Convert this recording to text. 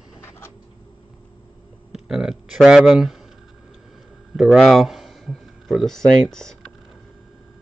And a Travin Dural for the Saints.